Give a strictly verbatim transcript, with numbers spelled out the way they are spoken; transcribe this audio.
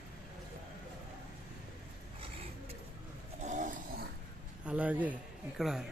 అలాగే ఇక్కడ.